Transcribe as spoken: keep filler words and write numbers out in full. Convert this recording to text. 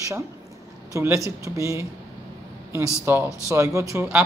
To let it to be installed. So I go to app.